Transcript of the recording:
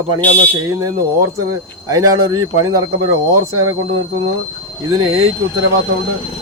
പണിയാണോ ചെയ്യുന്നതെന്ന് ഓവർസിയർ, അതിനാണ് ഈ പണി നടക്കുമ്പോൾ ഓവർസിയറെ കൊണ്ട് നിർത്തുന്നത്. ഇതിന് എയ്ക്ക് ഉത്തരവാദിത്തമുണ്ട്.